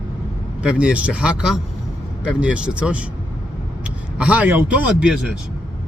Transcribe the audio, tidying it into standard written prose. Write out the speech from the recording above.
Pewnie jeszcze haka, pewnie jeszcze coś. Aha, i automat bierzesz.